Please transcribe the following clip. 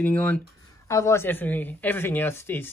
On. Otherwise, everything else is